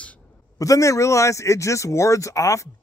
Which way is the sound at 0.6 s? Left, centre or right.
Left.